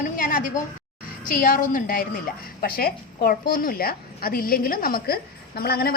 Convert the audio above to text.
ഞാൻ അധികം ചെയ്യാറൊന്നും ഉണ്ടായിരുന്നില്ല. പക്ഷേ കുഴപ്പമൊന്നുമില്ല, അതില്ലെങ്കിലും നമ്മളങ്ങനെ.